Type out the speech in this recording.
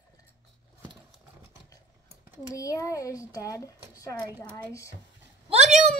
Leah is dead. Sorry, guys. What do you